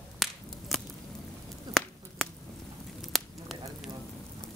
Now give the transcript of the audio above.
すいません、ありがとうございます。